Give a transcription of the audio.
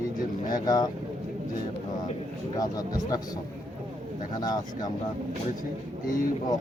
এই যে মেগা যে গাঁজা ডিস্ট্রাকশন এখানে আজকে আমরা করেছি, এই।